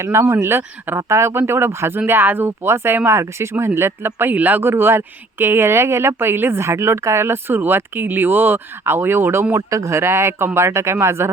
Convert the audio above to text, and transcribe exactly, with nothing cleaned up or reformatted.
त्यांना म्हणलं रताळं पण तेवढं भाजून द्या, आज उपवास आहे मार्गशीर्ष महिन्यातला पहिला गुरुवार. गेल्या गेल्या पहिले झाडलोट करायला सुरुवात केली हो. अहो एवढं मोठं घर आहे, कंबारटं काय माझं.